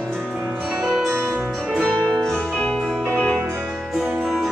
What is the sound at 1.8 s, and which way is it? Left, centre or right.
Music, centre.